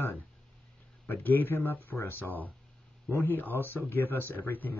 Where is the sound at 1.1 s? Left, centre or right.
Left.